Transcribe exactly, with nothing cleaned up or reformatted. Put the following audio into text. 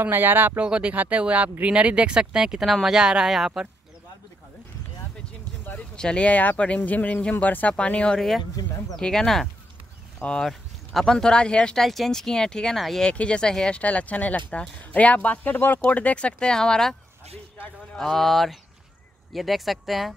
नज़ारा आप लोगों को दिखाते हुए आप ग्रीनरी देख सकते हैं, कितना मज़ा आ रहा है यहाँ पर। चलिए यहाँ पर रिमझिम रिमझिम वर्षा पानी हो रही है, ठीक है ना। और अपन थोड़ा आज hair style change किए हैं, ठीक है ना। ये एक ही जैसा हेयर स्टाइल अच्छा नहीं लगता। और यहाँ बास्केटबॉल कोर्ट देख सकते हैं हमारा, और ये देख सकते हैं।